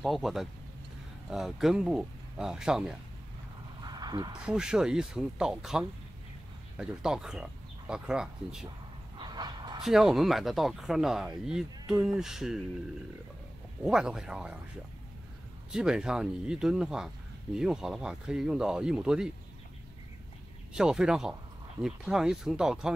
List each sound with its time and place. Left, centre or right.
0.0 s speech: centre
3.8 s a sound: centre
4.5 s speech: centre
9.2 s dog: centre
9.8 s speech: centre
13.8 s speech: centre
15.7 s speech: centre
20.7 s speech: centre